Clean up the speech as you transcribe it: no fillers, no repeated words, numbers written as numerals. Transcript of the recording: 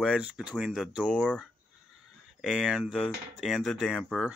Wedged between the door and the damper.